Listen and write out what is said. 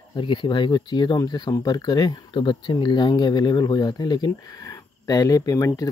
अगर किसी भाई को चाहिए तो हमसे संपर्क करें तो बच्चे मिल जाएंगे, अवेलेबल हो जाते हैं, लेकिन पहले पेमेंट।